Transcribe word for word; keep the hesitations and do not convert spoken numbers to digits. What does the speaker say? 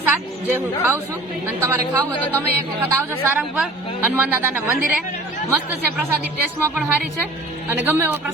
પ્રસાદ જે હું ખાઉં છું અને તમારે ખાવું હોય તો તમે એક વખત આવજો સારંગપુર હનુમાન દાદાના મંદિરે. મસ્ત છે પ્રસાદી, ટેસ્ટમાં પણ સારી છે અને ગમે એવો.